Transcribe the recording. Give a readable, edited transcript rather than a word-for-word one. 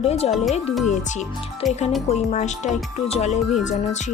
জলে ধুয়েছি। তো এখানে কই মাছটা একটু জলে ভেজানো ছিল।